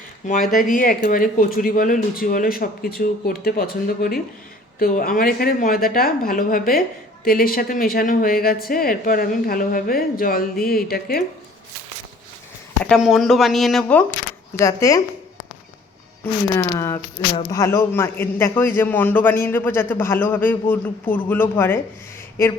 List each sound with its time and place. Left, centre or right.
0.5 s speech: left
12.8 s speech: centre
16.2 s speech: centre